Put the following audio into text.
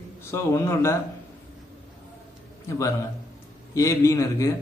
So ஒன்றும் இல்லை, இங்க பாருங்கள், ஏபின்னு இருக்குது.